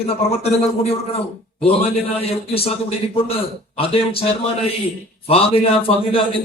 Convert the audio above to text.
പ്രവർത്തനങ്ങൾ കൂടി ഓർക്കണം. ബഹുമാന്യനായ MK ഉസ്താദ് ഇവിടെ ഇരിപ്പുണ്ട്. അദ്ദേഹം ചെയർമാനായി ഫാദില ഫദില.